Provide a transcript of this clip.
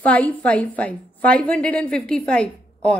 555, 555 और।